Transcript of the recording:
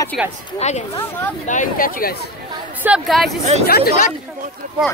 Catch you guys. I guess. Now I can catch you guys. What's up, guys? This is Johnson.